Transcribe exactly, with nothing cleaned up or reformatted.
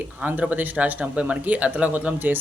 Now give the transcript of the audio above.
ఆంధ్రప్రదేశ్ రాష్ట్రంపై మనకి అతలాకుతలం చేసి.